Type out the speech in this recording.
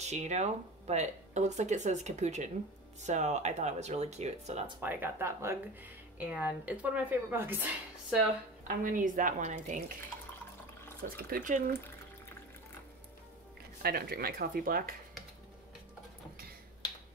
Cappuccino, but it looks like it says capuchin. So I thought it was really cute, so that's why I got that mug. And it's one of my favorite mugs. So I'm gonna use that one, I think. It says capuchin. I don't drink my coffee black.